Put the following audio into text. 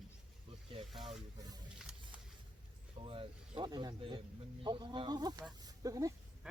รถแก่ข้าวอยู่ทางไหน เพราะว่า รถไอ้นั่น มันมีรถข้าว เดี๋ยวกันนี่